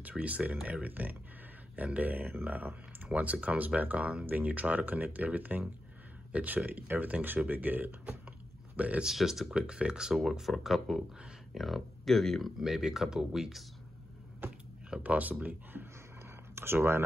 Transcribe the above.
It's resetting everything. And then once it comes back on, then you try to connect everything. Everything should be good. But it's just a quick fix. It'll work for a couple, give you maybe a couple of weeks, possibly. So right now,